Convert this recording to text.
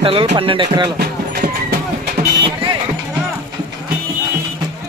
12 ఎకరాలు.